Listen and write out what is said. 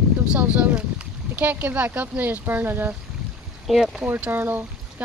Themselves over. They can't get back up and they just burn to death. Yep. Poor turtle.